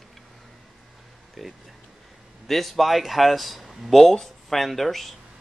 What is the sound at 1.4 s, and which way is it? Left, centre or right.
Speech, centre.